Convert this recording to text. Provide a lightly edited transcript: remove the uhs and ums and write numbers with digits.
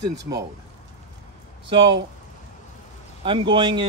Distance mode. So I'm going